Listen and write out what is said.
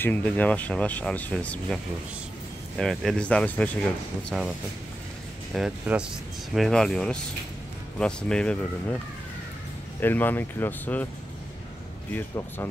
Şimdi yavaş yavaş alışverişimizi yapıyoruz. Evet, Eliz'de alışverişe geldik. Mutfağa bakın. Evet, biraz meyve alıyoruz. Burası meyve bölümü. Elmanın kilosu 1.90.